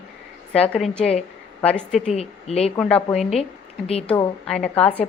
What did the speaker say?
సహకరించే పరిస్థితి లేకుండా పోయింది. దీంతో ఆయన కాసేపు.